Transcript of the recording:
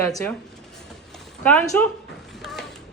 છે. કાન છું.